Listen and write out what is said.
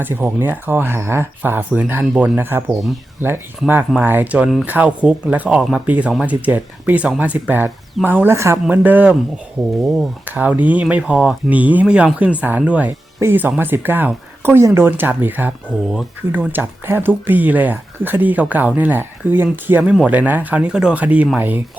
2016 เนี่ยข้อหาฝ่าฝืนทัณฑ์บนนะครับผมและอีกมากมายจนเข้าคุกแล้วก็ออกมาปี 2017 ปี 2018 เมาแล้วขับเหมือนเดิม โอ้โห คราวนี้ไม่พอหนีไม่ยอมขึ้นศาลด้วย ปี 2019 ก็ยังโดนจับอีกครับ โห คือโดนจับแทบทุกปีเลยอ่ะ คือคดีเก่าๆนี่แหละ คือยังเคลียร์ไม่หมดเลยนะ คราวนี้ก็โดนคดีใหม่